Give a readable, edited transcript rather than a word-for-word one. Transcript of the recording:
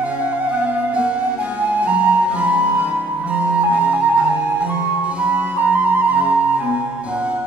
(no speech)